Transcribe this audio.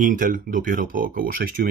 Intel dopiero po około 6